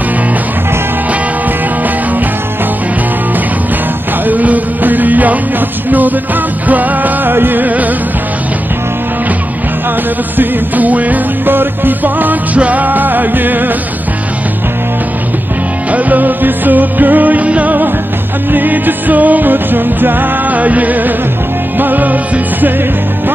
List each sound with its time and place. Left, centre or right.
4.3 s music: right
10.3 s music: right
15.9 s music: right